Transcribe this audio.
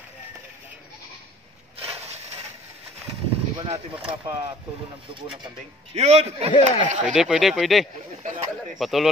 Di ba natin magpapatulo ng dugo ng kambing? Yun! Pwede, pwede, pwede. Patulo.